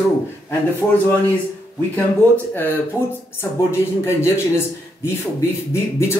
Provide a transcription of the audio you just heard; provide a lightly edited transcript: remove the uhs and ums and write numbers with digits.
True. And the fourth one is we can both put subordinating conjunctions between.